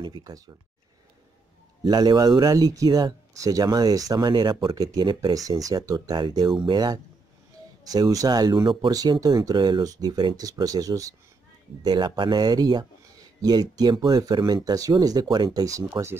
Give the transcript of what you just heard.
Saponificación. La levadura líquida se llama de esta manera porque tiene presencia total de humedad. Se usa al 1% dentro de los diferentes procesos de la panadería y el tiempo de fermentación es de 45 a